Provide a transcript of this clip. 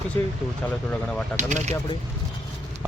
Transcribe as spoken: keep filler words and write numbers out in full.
છે. તો ચાલો, થોડા ઘણા વાટા કરી નાખીએ આપણે.